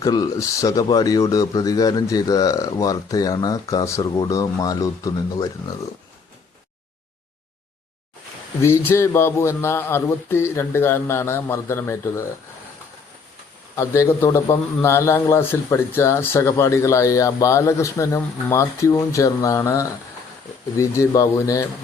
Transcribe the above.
സഹപാഠിയോട് പ്രതികാരം ചെയ്ത വാർത്തയാണ് കാസർഗോഡ് മാലോത്ത് നിന്ന് വരുന്നത്. VJ Babu എന്ന 62-കാരനാണ് മർദ്ദനമേറ്റത്. അദ്ദേഹത്തോടൊപ്പം നാലാം ക്ലാസ്സിൽ പഠിച്ച സഹപാഠികളായ ബാലകൃഷ്ണനും മാത്യുവും ചേർന്നാണ് VJ ബാബുവിനെ.